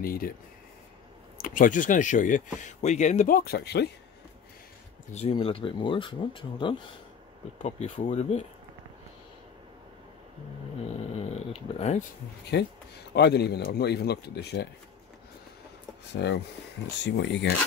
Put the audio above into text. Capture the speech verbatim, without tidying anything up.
Need it. So I'm just gonna show you what you get in the box, actually. I can zoom in a little bit more if you want. Hold on. Just pop you forward a bit. Uh, a little bit out. Okay. I don't even know. I've not even looked at this yet. So let's see what you get.